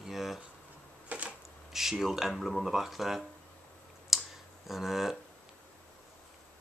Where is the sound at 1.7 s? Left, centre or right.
Centre.